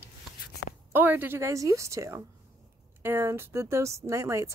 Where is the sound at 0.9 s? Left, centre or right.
Right.